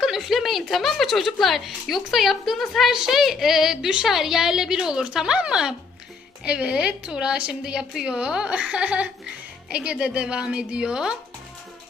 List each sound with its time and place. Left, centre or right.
0.0 s a woman's voice: centre